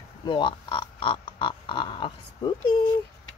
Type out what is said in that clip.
Mwah, ah, ah, ah, ah. Spooky.